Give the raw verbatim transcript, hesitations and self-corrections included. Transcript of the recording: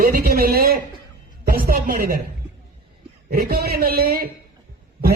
ವೇದಿಕೆ ಮೇಲೆ ಪ್ರಸ್ತಾಪ ಮಾಡಿದ್ದಾರೆ. ರಿಕವರಿನಲ್ಲಿ.